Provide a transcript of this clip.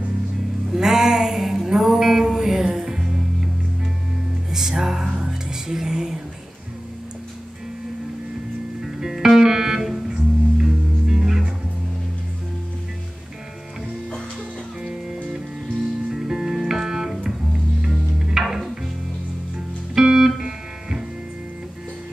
Magnolia, as soft as she can be.